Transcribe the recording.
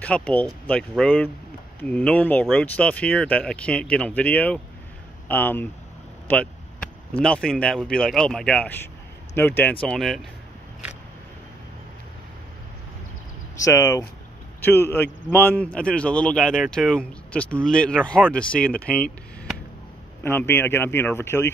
Couple like normal road stuff here that I can't get on video, but nothing that would be like, oh my gosh, no dents on it. So two, like one, I think there's a little guy there too. Just lit, they're hard to see in the paint. And I'm being overkill. You